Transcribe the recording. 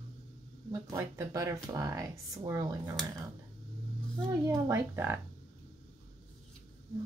Look like the butterfly swirling around. Oh yeah, I like that.